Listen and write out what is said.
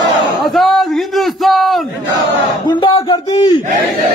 आजाद हिंदुस्तान, गुंडागर्दी।